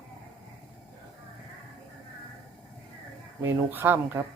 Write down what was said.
เมนูค่ำครับ